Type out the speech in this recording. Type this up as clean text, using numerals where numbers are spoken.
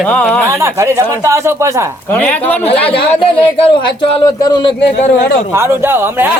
ના ના, ઘરે રમતા હશો પાછા. નેદવાનું. અલા, જવા દે, નહીં કરું, સાચો હાલવત કરું, નક નહીં કરું, હેડો. સારું જાઓ હમણાં.